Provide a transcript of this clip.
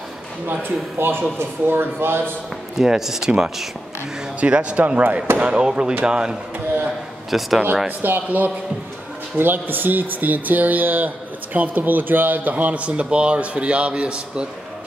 I'm not too partial to 4 and 5s. Yeah, it's just too much. Yeah. See, that's done right. Not overly done. Yeah. Just done right. The stock look. We like the seats, the interior. It's comfortable to drive. The harness and the bar is for the obvious, but.